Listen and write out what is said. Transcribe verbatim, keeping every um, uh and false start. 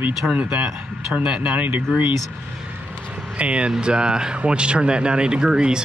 You turn it that turn that ninety degrees, and uh, once you turn that ninety degrees,